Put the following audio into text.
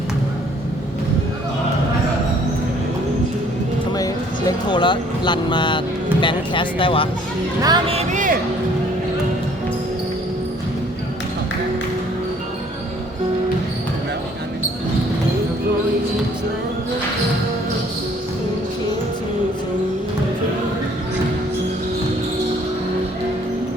ทำไมเล็กโทรแล้ว run มา bank cash ได้วะ หน้ามีพี่ แล้วอีกอันหนึง